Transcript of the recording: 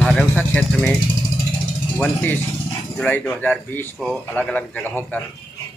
रेउसा क्षेत्र में 29 जुलाई 2020 को अलग अलग जगहों पर।